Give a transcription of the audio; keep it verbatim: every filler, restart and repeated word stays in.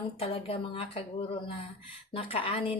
Talaga mga kaguro na nakaani.